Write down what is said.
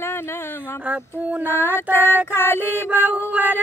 अपना त खाली बहुअर।